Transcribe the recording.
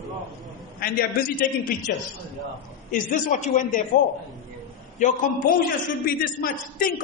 And they are busy taking pictures. Is this what you went there for? Your composure should be this much. Think.